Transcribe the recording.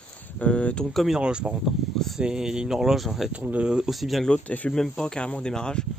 Elle tourne comme une horloge par contre, hein. C'est une horloge, hein. Elle tourne aussi bien que l'autre, elle fume même pas carrément au démarrage.